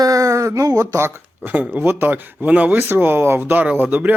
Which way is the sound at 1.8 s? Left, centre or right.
Right.